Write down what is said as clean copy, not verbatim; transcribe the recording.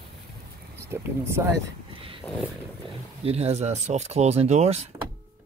Step inside. It has a soft closing doors.